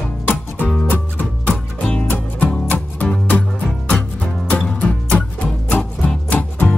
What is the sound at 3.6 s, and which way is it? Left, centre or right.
Music, centre.